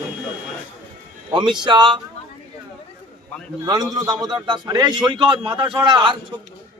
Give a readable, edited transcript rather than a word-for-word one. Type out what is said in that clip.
অমিত শাহ, নরেন্দ্র দামোদর দাস আরে সৈকত মাথা সরা। তার।